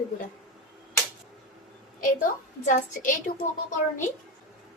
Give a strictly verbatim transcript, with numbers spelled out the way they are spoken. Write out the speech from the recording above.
গুঁড়া। এই তো জাস্ট এইটুকু উপকরণই।